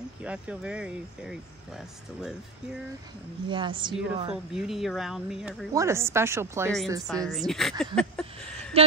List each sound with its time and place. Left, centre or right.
0.2 s speech: centre
3.4 s a woman's voice: centre
4.3 s a woman's voice: centre
7.8 s a sound: centre
8.7 s speech: centre